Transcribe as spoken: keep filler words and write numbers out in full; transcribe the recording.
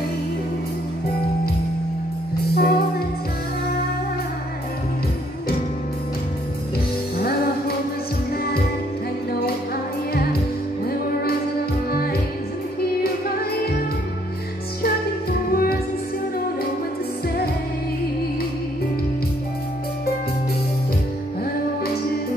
All the time. I'm a hopeless romantic, I know I am. Memorizing the lines, and here I am, struggling for words and still don't know what to say. I want you.